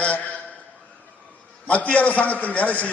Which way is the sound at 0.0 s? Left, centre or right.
Left.